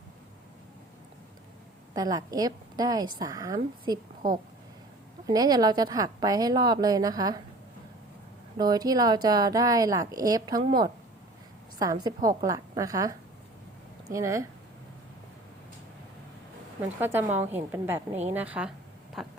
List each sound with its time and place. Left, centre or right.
1.9 s a woman's voice: centre
5.2 s a woman's voice: centre
8.5 s a woman's voice: centre
17.0 s a woman's voice: centre
17.2 s a woman's voice: right
17.5 s a woman's voice: centre
19.2 s a sound: centre